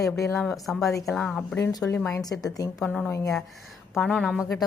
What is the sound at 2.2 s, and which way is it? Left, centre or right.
Speech, left.